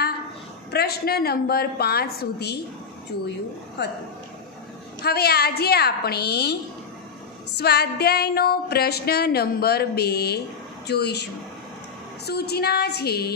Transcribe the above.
પ્રશ્ન નંબર 5 સુધી જોયું હતું. હવે આજે આપણે સ્વાધ્યાયનો પ્રશ્ન નંબર 2 જોઈશું. સૂચના છે.